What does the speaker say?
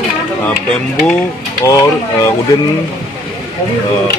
Bamboo और wooden.